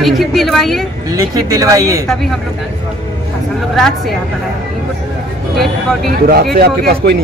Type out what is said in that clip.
लिखित दिलवाइए, लिखित दिलवाइए, तभी हम लोग रात से यहाँ पर आए। इनको डेड बॉडी तो रात से आपके पास कोई नहीं।